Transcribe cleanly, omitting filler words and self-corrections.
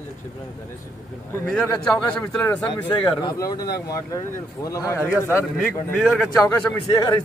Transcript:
ఇప్పుడు మీ దగ్గరకు వచ్చే అవకాశం ఇస్తలేదు కదా సార్ మీ సీఐ గారు. నాకు మాట్లాడి నేను ఫోన్లో అదిగా సార్, మీకు మీ దగ్గరకు వచ్చే అవకాశం మీ సీఐ గారు.